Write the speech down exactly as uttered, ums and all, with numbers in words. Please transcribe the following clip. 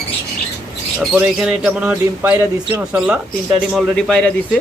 তারপরে এখানে এটা মনে হয় ডিম পায়রা দিছে, মাশাল্লাহ তিনটা ডিম অলরেডি পায়রা দিছে।